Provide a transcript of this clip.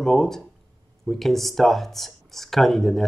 Mode, we can start scanning the